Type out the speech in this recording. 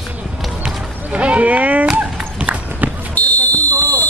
Bien.